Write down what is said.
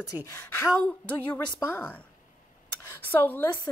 How do you respond? So listen.